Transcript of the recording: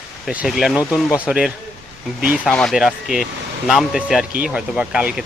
তো সেগুলা নতুন বছরের বীজ আমাদের আজকে নামতেছে আর কি, হয়তোবা কালকে।